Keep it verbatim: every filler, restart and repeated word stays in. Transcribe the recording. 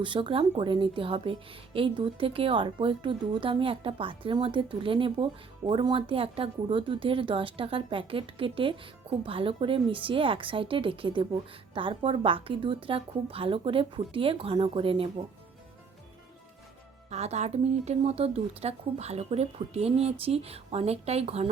দুশো গ্রাম করে নিতে হবে। এই দুধ থেকে অল্প একটু দুধ আমি একটা পাত্রের মধ্যে তুলে নেব। ওর মধ্যে একটা গুঁড়ো দুধের দশ টাকার প্যাকেট কেটে খুব ভালো করে মিশিয়ে এক সাইডে রেখে দেব। তারপর বাকি দুধটা খুব ভালো করে ফুটিয়ে ঘন করে নেব। সাত আট মিনিটের মতো দুধটা খুব ভালো করে ফুটিয়ে নিয়েছি, অনেকটাই ঘন।